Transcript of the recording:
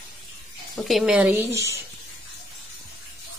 Okay, marriage.